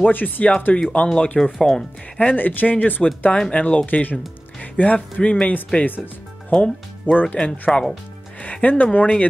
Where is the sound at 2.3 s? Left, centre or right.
Left.